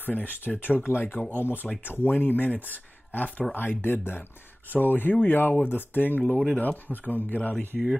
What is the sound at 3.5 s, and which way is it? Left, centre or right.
Speech, left.